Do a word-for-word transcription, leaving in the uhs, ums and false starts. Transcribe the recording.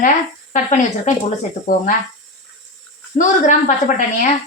Cut பண்ணி வச்சுருக்கேன், இப்போ உள்ள சேர்த்துக்கோங்க. நூறு கிராம் பச்சை பட்டாணியை.